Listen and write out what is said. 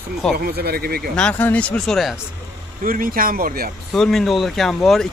Xo'p. Yoqmasa baraka bekor. Narxini nechi pul so'rayapsiz? 4000 kam bor deyapmiz. 4000 dollar kam bor.